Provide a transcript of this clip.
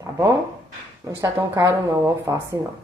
Tá bom? Não está tão caro não, o alface não.